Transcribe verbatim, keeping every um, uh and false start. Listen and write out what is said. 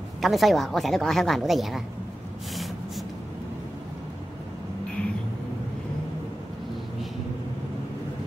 咁所以話，我成日都講香港係冇得贏啊！